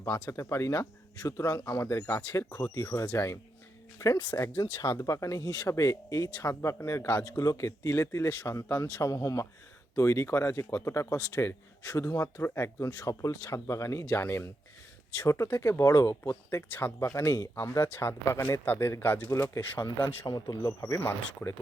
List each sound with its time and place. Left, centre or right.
0.0 s speech: left
4.8 s speech: left
7.3 s speech: left
16.7 s speech: left
19.3 s speech: left
20.1 s a man's voice: left
20.8 s speech: left